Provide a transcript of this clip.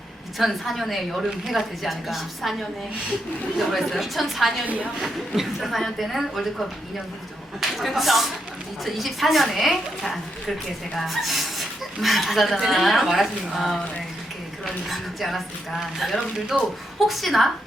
2004년에 여름 해가 되지 않을까. 24년에. 뭐라 했어요? 2004년이요. 2004년 때는 월드컵 2년 후죠. 그렇죠. 2024년에 자 그렇게 제가 자자자 말하시는 네, 그렇게 그런 일이 있지 않았을까. 그러니까 여러분들도 혹시나.